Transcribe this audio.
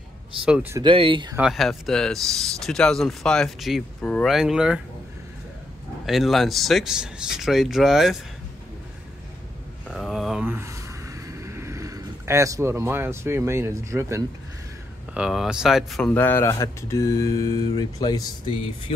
So today I have this 2005 Jeep Wrangler inline 6 straight drive. Ass load of miles, rear main is dripping. Aside from that, I had to replace the fuel.